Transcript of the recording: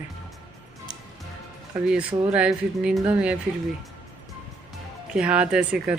अब ये सो रहा है, फिर नींदों में है, फिर भी कि हाथ ऐसे कर।